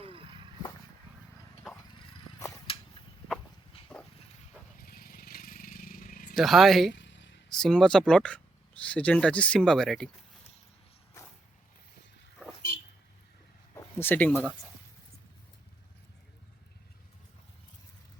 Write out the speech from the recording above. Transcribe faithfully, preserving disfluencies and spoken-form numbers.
तर हा आहे सिम्बाचा प्लॉट, सिजेंटाची Simba variety. Setting बघा.